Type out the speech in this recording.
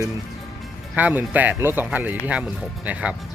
58,000ลด2,000เหลืออยู่ที่56,000นะครับ